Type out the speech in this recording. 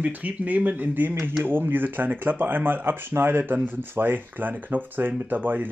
Betrieb nehmen, indem ihr hier oben diese kleine Klappe einmal abschneidet. Dann sind zwei kleine Knopfzellen mit dabei, die